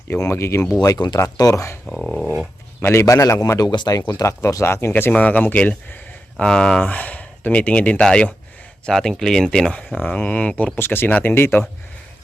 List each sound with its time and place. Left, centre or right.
0.2 s speech: left
0.8 s speech: left
1.4 s a man's voice: left
1.9 s dog: centre
2.8 s a man's voice: left
5.1 s speech: left
6.4 s speech: centre
6.8 s speech: left; by 9.7 s centre
10.0 s speech: left
10.8 s speech: left